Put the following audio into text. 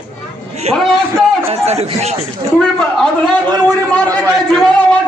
बरं नमस्कार. तुम्ही अधरात उडी मारली काय जीवाला.